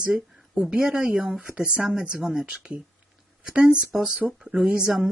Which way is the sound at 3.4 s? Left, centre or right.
Centre.